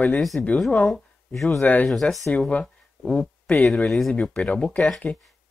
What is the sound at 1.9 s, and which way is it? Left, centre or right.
Speech, centre.